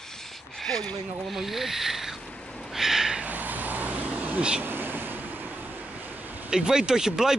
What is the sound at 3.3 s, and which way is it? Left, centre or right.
Vehicle, right.